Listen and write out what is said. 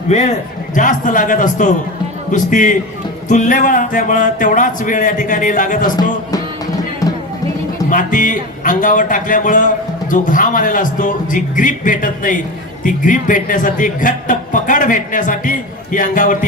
वेळ जास्त लागत असतो. कुस्ती तुल्यबळ असल्यामुळं तेवढाच वेळ या ठिकाणी लागत असतो. माती अंगावर टाकल्यामुळं जो घाम आलेला असतो, जी ग्रीप भेटत नाही, ती ग्रीप भेटण्यासाठी, घट्ट पकड भेटण्यासाठी ही अंगावरती.